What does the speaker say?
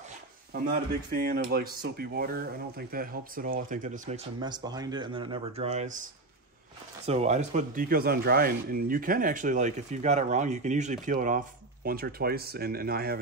I'm not a big fan of like soapy water. I don't think that helps at all. I think that just makes a mess behind it and then it never dries. So I just put decals on dry, and you can actually, like, if you've got it wrong, you can usually peel it off once or twice and not have